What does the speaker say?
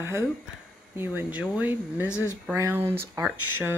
I hope you enjoyed Mrs. Brown's art show.